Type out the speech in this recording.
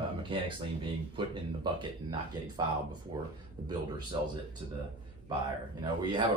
A mechanic's lien being put in the bucket and not getting filed before the builder sells it to the buyer. You know, we have a